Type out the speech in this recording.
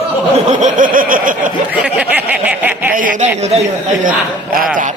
ได้อยู่ได้อยู่ได้อยู่ได้อยู่อาจารย์